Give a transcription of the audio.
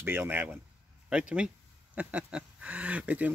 Be on that one. Right to me? Right to me.